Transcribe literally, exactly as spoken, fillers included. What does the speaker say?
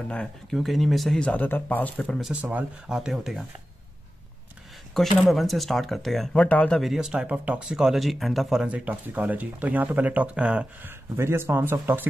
करना है, क्योंकि इन्हीं में से ही ज़्यादातर पास पेपर में से सवाल आते होते हैं। Question number one से स्टार्ट करते हैं। What are the various type of toxicology and the forensic toxicology. तो यहाँ पे पहले various forms of toxic.